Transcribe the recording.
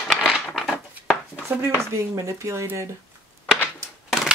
Somebody was being manipulated.